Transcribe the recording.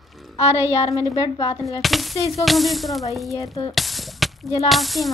अरे यार मैंने बेड पे हाथ नहीं लगाया, फिर से इसको कंप्लीट करो भाई। ये तो लास्ट ही।